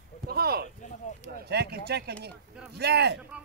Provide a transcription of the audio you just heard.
No chodź. Czekaj, czekaj, nie. Źle!